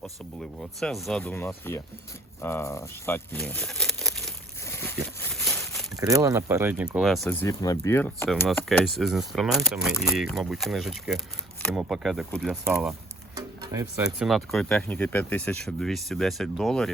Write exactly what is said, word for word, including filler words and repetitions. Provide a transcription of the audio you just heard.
Особливого. Це ззаду у нас є а, штатні такі крила на передні колеса, зіп-набір. Це у нас кейс з інструментами і, мабуть, книжечки в цьому пакетику для сала. І все. Ціна такої техніки п'ять тисяч двісті десять доларів.